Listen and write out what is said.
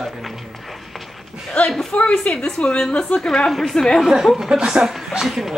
Like, before we save this woman, let's look around for some ammo. She can wait.